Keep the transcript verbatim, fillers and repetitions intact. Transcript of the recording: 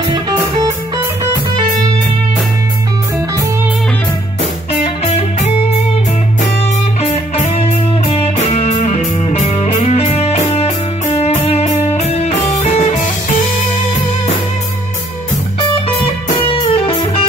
(no speech)